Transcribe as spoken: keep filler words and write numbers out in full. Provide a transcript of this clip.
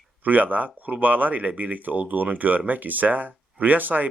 Rüyada kurbağalar ile birlikte olduğunu görmek ise rüya sahibi